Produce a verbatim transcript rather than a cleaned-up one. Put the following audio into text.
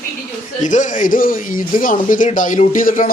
ഇത് ഇത് ഇത് കാണുമ്പോൾ ഇത് ഡൈലൂട്ട് ചെയ്തിട്ടാണ്.